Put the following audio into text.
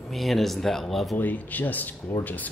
Man, isn't that lovely? Just gorgeous,